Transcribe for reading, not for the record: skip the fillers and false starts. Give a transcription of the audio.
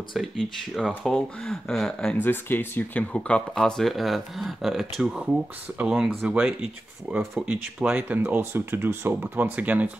Say each hole. In this case you can hook up other two hooks along the way, each for each plate, and also to do so. But once again, it